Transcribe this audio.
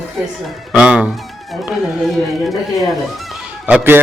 చేసిన. అయిపోయింది, ఎండకేయాలి. అక్క.